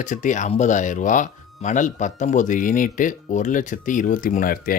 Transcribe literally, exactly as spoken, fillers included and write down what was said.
லட்சத்தி ஐம்பதாயிரம் ரூபா. மணல் பத்தொம்போது யூனிட்டு ஒரு லட்சத்தி இருபத்தி மூணாயிரத்தி.